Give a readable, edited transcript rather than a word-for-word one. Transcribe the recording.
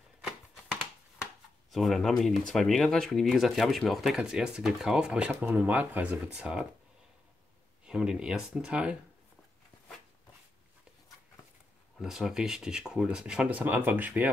So, dann haben wir hier die zwei Mega Drive Spiele. Wie gesagt, die habe ich mir auch direkt als erste gekauft, aber ich habe noch Normalpreise bezahlt. Hier haben wir den ersten Teil. Und das war richtig cool. Ich fand das am Anfang schwer,